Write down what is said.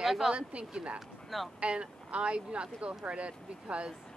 I wasn't thinking that. No. And I do not think it'll hurt it because